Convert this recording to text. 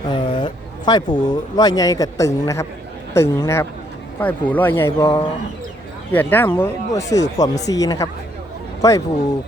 ควายผู้ร้อยใหญ่ก็ตึงนะครับ ตึงนะครับควายผู้ร้อยใหญ่บ่ เวียดนามบ่ซื้อขวมซีนะครับ ควายผู้